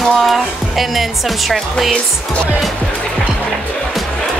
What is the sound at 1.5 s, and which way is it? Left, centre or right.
Speech, centre.